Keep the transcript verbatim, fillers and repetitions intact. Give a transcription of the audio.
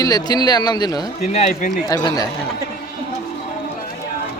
తినలే, తినలే, అన్నం తిను. తిన్నే అయిపోయింది. అయిపోయిందా?